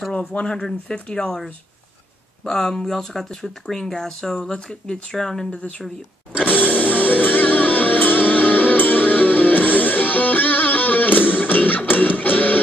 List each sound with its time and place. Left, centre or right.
0.1 s speech: left
2.4 s speech: centre
5.5 s speech: left
6.5 s music: left